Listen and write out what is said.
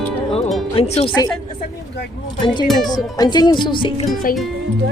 Oo, ang susi. Asan yung guard mo? Andyan yung susi kan sa'yo.